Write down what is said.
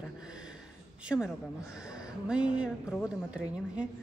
Що ми робимо? Ми проводимо тренінги.